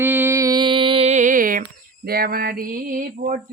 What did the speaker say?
தேவனடி போற்றி.